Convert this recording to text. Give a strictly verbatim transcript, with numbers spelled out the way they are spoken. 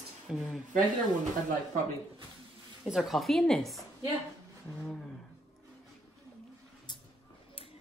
Mm. Regular one, I'd like probably. Is there coffee in this? Yeah. Mm.